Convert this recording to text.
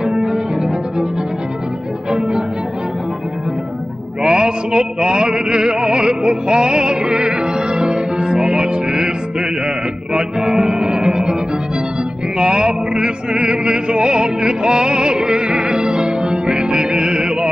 Гаснут дальние альпы фары, золотистые края. На призывный звон гитары выйди, милая.